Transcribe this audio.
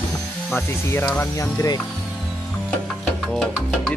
Masisira lang yan, Dre. Oh.